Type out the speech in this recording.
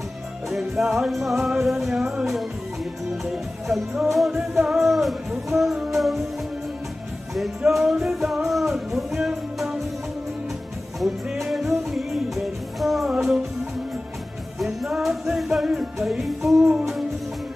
ரெண்டாய் மாற நியாயம் இல்லை. கண்ணோடுதான் உன் உள்ளம், நெஞ்சோடுதான் உன் எண்ணம், முன்னேறும் நீ வென்றாலும் என் ஆசைகள் கைகூடும்.